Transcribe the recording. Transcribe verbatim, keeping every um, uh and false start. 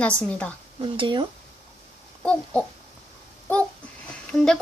났습니다. 언제요? 꼭, 어, 꼭, 근데.